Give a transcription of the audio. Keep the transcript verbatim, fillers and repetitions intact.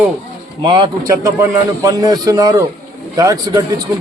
మాకు చెత్త పన్ను పన్నేస్తున్నారు, ట్యాక్స్ కట్టించుకుంటున్నారు.